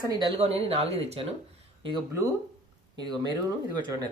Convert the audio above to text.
కానీ డల్గా నేను నాలుగే తెచ్చాను. ఇదిగో బ్లూ, ఇదిగో మెరూన్, ఇదిగో చూడండి.